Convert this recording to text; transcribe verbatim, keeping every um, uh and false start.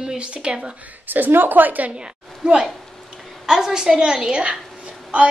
Moves together. So it's not quite done yet. Right, as I said earlier, I